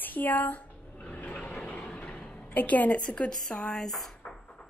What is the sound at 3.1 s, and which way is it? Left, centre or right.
Speech, centre.